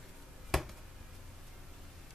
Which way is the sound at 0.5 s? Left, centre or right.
Centre.